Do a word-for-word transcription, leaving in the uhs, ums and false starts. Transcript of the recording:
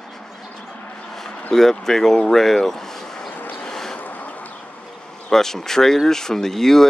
Look at that big old rail. By some traders from the U